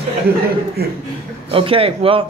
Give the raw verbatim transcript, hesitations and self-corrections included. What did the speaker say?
Okay, well.